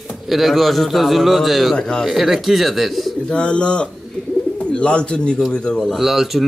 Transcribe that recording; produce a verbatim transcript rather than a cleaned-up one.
এটা একটু অসুস্থ ছিল, যাই হোক। এটা কি জাতের? এটা হলো লাল চুন্নি কবুতর বলা। লাল চুন্নি।